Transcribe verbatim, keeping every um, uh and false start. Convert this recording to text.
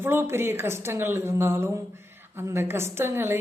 எவ்வளோ பெரிய கஷ்டங்கள் இருந்தாலும் அந்த கஷ்டங்களை.